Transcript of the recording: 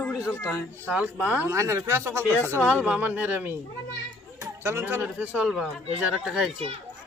সাল বা আইনার পেঁয়াজ ফেসো হাল বাম নেরে আমি। চলুন চলুন। ফেসো হাল বাম, এই যে আরেকটা খাইছি।